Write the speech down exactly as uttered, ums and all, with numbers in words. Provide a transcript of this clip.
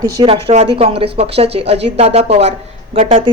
पाठीशी राष्ट्रवादी काँग्रेस पक्षाचे अजितदादा पवार गटातील.